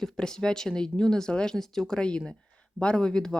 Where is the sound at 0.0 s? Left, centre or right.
Centre.